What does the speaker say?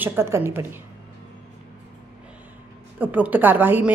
मशक्कत करनी पड़ी। उपरोक्त कार्रवाई में।